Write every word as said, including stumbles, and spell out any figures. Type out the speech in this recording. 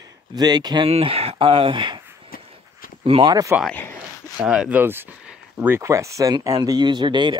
They can uh, modify uh, those requests and, and the user data.